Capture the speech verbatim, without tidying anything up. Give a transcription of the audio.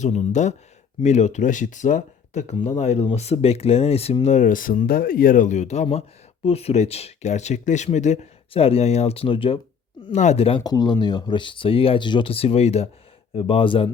Sezonunda Milot Rashica takımdan ayrılması beklenen isimler arasında yer alıyordu ama bu süreç gerçekleşmedi. Sergen Yalçın Hoca nadiren kullanıyor Rashica'yı. Gerçi Jota Silva'yı da bazen